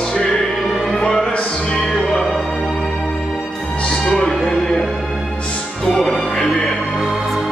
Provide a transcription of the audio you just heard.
Тень моросила. Столько лет, столько лет.